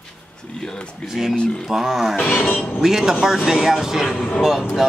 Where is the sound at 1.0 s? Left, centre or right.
Centre.